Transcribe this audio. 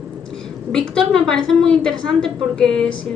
Víctor me parece muy interesante porque si